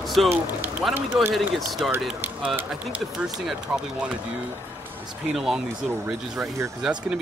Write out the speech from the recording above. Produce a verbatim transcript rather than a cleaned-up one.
So why don't we go ahead and get started? Uh, I think the first thing I'd probably wanna do is paint along these little ridges right here, 'cause that's gonna be